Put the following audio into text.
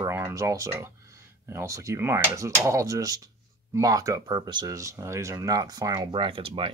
arms also. And also keep in mind, this is all just mock-up purposes. These are not final brackets by